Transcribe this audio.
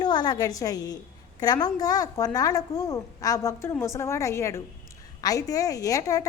అలా గడిచాయి. క్రమంగా కొన్నాళ్లకు ఆ భక్తుడు ముసలివాడు అయ్యాడు. అయితే ఏటేటా.